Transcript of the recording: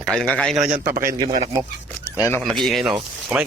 Kain ka na dyan, papakain ko yung mga anak mo. Ayan o, nag-iingay na oh. Kumain.